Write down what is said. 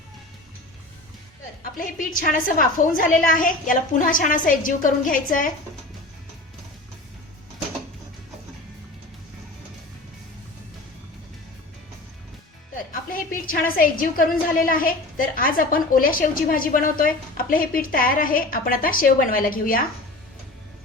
तर आपलं हे पीठ छान असं वाफवून झालेलं आहे. याला पुन्हा छान असं एकजीव करून घ्यायचं आहे. तर आपलं हे पीठ छान असं एकजीव करून झालेलं आहे. तर आज आपण ओल्या शेवची भाजी बनवतोय. आपलं हे पीठ तयार आहे. आपण आता शेव बनवायला घेऊया.